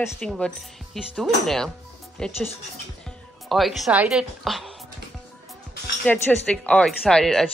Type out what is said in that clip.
Interesting what he's doing there. They're just all excited. Oh, they're just all excited. I